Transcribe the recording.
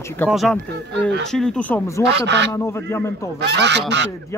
Bażanty, czyli tu są złote, bananowe, diamentowe. Dwa koguty.